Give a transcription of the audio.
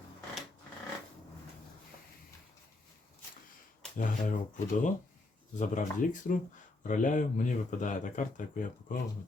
Я граю опудало, забрав Дікстру, роляю, мені випадає та карта, яку я поклав.